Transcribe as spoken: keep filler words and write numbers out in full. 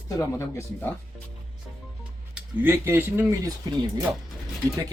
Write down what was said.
테스트를 한번 해보겠습니다. 위에 게 십육 밀리미터 스프링이고요. 밑에 게